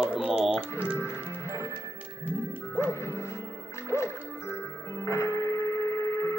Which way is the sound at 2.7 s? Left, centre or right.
Left.